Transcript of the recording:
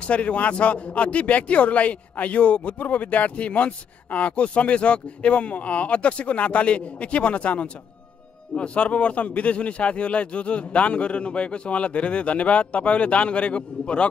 शरीर उहाँ छ। ती व्यक्तिहरूलाई यो भूतपूर्व विद्यार्थी मञ्च को संयोजक एवं अध्यक्षको नाताले के भन्न चाहनुहुन्छ? सर्वप्रथम विदेश हुने साथीहरूलाई जो जो दान गरिरहनु भएको छ उहाँलाई धेरै धेरै धन्यवाद। तपाईँहरूले दान गरेको।